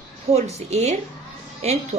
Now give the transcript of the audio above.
Pulls air into.